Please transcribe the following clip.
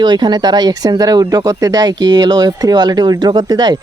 ওইখানে তারা এক্সচেঞ্জারে উইথড্র করতে দেয় কি হলো Web3 ওয়ালেটে উইথড্র করতে দেয়।